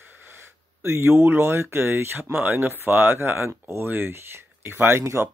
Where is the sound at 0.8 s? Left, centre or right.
Right.